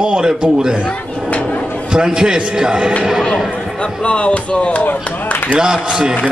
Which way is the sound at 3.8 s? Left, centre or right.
Left.